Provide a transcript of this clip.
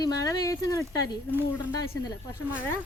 മഴ പെയ്യിച്ച് ഇങ്ങനെ ഇട്ടാൽ മതി, ഇത് മൂടേണ്ട ആവശ്യമൊന്നുമില്ല. പക്ഷെ മഴ